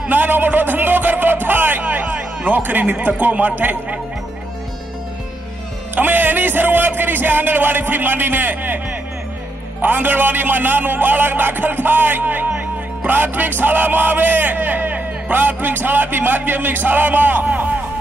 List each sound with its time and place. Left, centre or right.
0.1 s speech: right
5.9 s music: right